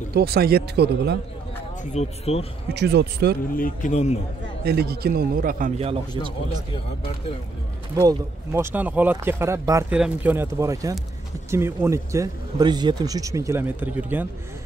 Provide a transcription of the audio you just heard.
97 kodi bilan. 334. 334. 52 00. 52 00 raqamiga aloqaga chiqamiz. Holatiga qarab barter ham. Bo'ldi. Mashinani holatiga qarab barter ham imkoniyati bor ekan. 2012, 173 ming kilometr yurgan.